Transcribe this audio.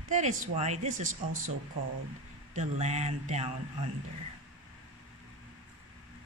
That is why this is also called the land down under.